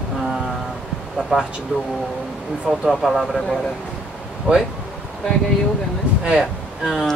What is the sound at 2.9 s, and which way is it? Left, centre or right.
Speech, centre.